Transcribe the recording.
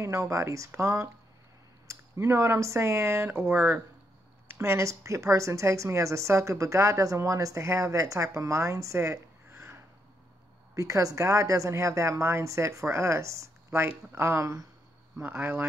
Ain't nobody's punk. You know what I'm saying? Or, man, this person takes me as a sucker. But God doesn't want us to have that type of mindset, because God doesn't have that mindset for us. Like, my eyeliner.